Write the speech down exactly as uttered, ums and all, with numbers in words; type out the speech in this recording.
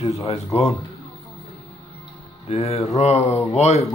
His eyes gone. The ro-